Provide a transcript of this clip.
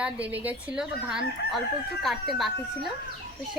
দেবে গেছিলো, তো ধান অল্প একটু কাটতে বাকি ছিল, তো।